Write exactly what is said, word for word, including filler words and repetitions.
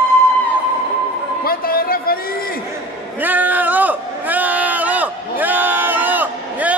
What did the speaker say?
¡Cuenta de referee! ¡Miedo! ¡Miedo! ¡Miedo! ¡Miedo!